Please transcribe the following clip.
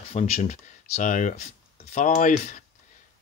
Function. So 5.